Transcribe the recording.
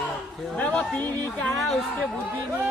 मैं वो P V का है, उसके बुद्धि नहीं।